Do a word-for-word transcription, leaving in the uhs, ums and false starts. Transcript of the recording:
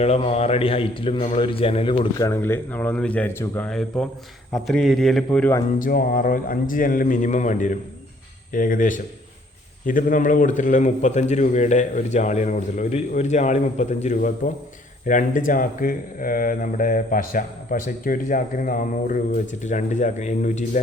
നീളം ആറടി ഹൈറ്റിലും നമ്മളൊരു ജനൽ കൊടുക്കുകയാണെങ്കിൽ നമ്മളൊന്ന് വിചാരിച്ച് നോക്കുക. ഇപ്പോൾ അത്രയും ഏരിയയിൽ ഇപ്പോൾ ഒരു അഞ്ചോ ആറോ അഞ്ച് ജനൽ മിനിമം വേണ്ടി വരും ഏകദേശം. ഇതിപ്പോൾ നമ്മൾ കൊടുത്തിട്ടുള്ളത് മുപ്പത്തഞ്ച് രൂപയുടെ ഒരു ജാളിയാണ് കൊടുത്തിട്ടുള്ളത്. ഒരു ഒരു ജാളി മുപ്പത്തഞ്ച് രൂപ. ഇപ്പോൾ രണ്ട് ചാക്ക് നമ്മുടെ പശ, പശയ്ക്ക് ഒരു ചാക്കിന് നാനൂറ് രൂപ വെച്ചിട്ട് രണ്ട് ചാക്കിന് എണ്ണൂറ്റി.